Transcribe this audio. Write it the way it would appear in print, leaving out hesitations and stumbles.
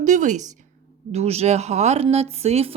Дивись, дуже гарна цифра.